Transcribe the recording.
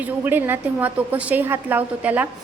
उघडेल ना तेव्हा तो कसेही हात लावतो त्याला.